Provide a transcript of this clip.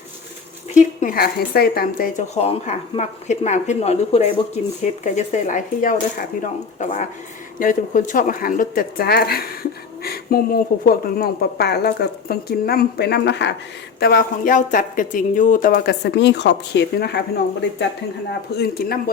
พริกนี่ค่ะ ให้ใส่ตามใจเจ้าของค่ะ มักเผ็ดมากเผ็ดน้อยหรือผู้ใดบ่กินเผ็ดก็อย่าใส่หลายคือเหย้าเด้อค่ะพี่น้อง แต่ว่าเหย้าจะเป็นคนชอบอาหารรสจัดจ้าน หมู่ๆพวกๆน้องๆป้าๆเราก็ต้องกินนำไปนำเนาะค่ะ แต่ว่าของเหย้าจัดก็จริงอยู่ แต่ว่าก็สิมีขอบเขตอยู่นะคะพี่น้อง บ่ได้จัดถึงขนาดผู้อื่นกินนำบ่